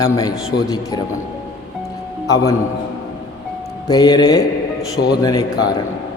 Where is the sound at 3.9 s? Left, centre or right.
Centre.